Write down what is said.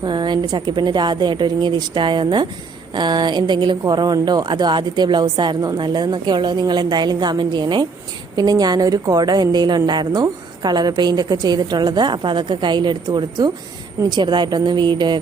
എന്റെ ചക്കിപ്പെണ്ണ് രാധയായിട്ട് ഒരുങ്ങിയത് ഇഷ്ടമായോന്ന്, എന്തെങ്കിലും കുറവുണ്ടോ, അതോ ആദ്യത്തെ ബ്ലൗസായിരുന്നോ നല്ലതെന്നൊക്കെ ഉള്ളത് നിങ്ങൾ എന്തായാലും കമൻറ്റ് ചെയ്യണേ. പിന്നെ ഞാനൊരു കുടം എന്റെ കയ്യിലുണ്ടായിരുന്നു, കളർ പെയിന്റൊക്കെ ചെയ്തിട്ടുള്ളത്. അപ്പോൾ അതൊക്കെ കയ്യിലെടുത്ത് കൊടുത്തു. ഇനി ചെറുതായിട്ടൊന്ന് വീഡിയോ.